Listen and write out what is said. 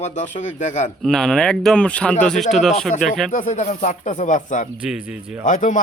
আমার দর্শকের দেখান। না না না, একদম শান্তশিষ্ট দর্শক দেখেন। দেখেন চারটাছে বাচ্চা। জি জি জি। হয়তো।